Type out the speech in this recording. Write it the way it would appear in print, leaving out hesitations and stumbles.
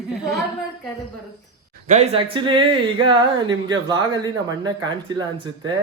Phone ಮಾಡಿ ಕರೆ ಬರುತ್ತೆ. ಗೈಸ್, ಆಕ್ಚುಲಿ ಈಗ ನಿಮ್ಗೆ ವ್ಲಾಗ್ ಅಲ್ಲಿ ನಮ್ಮ ಅಣ್ಣ ಕಾಣ್ತಿಲ್ಲ ಅನ್ಸುತ್ತೆ.